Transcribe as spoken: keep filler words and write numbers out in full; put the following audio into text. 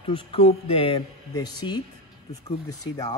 To scoop the, the seed, to scoop the seed out.